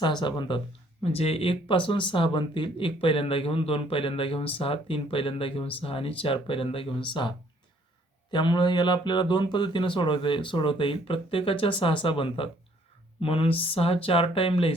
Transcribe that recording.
सहा सहा बनतात. म्हणजे एकपासून सहा बनतील. एक पहिल्यांदा घेऊन, दोन पहिल्यांदा घेऊन सहा, तीन पहिल्यांदा घेऊन सहा आणि चार पहिल्यांदा घेऊन सहा. त्यामुळं याला आपल्याला दोन पद्धतीनं सोडवता येईल. प्रत्येकाच्या सहा सहा बनतात, म्हणून सहा चार टाईम लिहायचं.